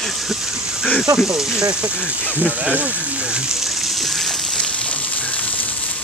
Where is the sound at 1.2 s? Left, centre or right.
Centre.